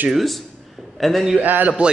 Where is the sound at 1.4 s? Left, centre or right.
Right.